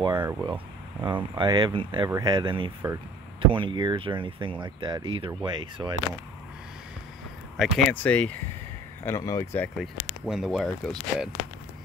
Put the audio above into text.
Wire will. I haven't ever had any for 20 years or anything like that either way, so I can't say, I don't know exactly when the wire goes bad.